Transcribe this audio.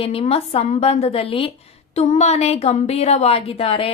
ನಿಮ್ಮ ಸಂಬಂಧದಲ್ಲಿ ತುಂಬಾನೇ ಗಂಭೀರವಾಗಿದ್ದಾರೆ.